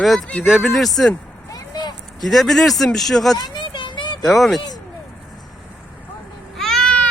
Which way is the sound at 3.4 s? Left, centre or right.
Left.